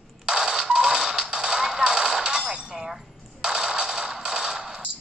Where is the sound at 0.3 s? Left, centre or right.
Right.